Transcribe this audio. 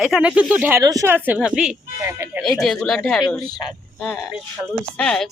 এখানে কিন্তু ঢেঁড়সও আছে ভাবি। হ্যাঁ, এই যে এগুলা ঢেঁড়স। হ্যাঁ, বেশ ভালো হয়েছে। হ্যাঁ।